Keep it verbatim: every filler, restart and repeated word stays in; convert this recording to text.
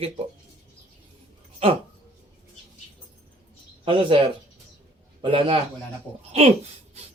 Pikit po. Ah. Ano, sir? Wala na. Wala na po. Mm.